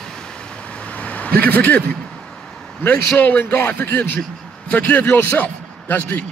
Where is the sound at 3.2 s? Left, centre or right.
Left.